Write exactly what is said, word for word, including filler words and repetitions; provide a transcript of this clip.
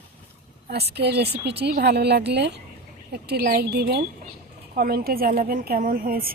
আজকের রেসিপিটি ভালো লাগলে একটি লাইক দিবেন, কমেন্টে জানাবেন কেমন হয়েছে।